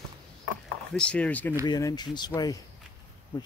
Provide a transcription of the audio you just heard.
This here is going to be an entranceway which